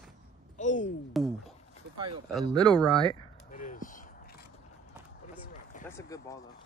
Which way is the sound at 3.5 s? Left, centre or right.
Left.